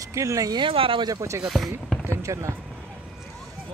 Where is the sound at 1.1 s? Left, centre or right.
Right.